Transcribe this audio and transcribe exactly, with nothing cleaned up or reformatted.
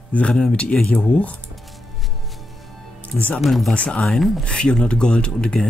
Wir rennen mit ihr hier hoch. Sammeln was ein. vierhundert Gold und Geld.